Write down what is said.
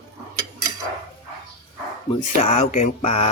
มื้อเช้าแกงป่า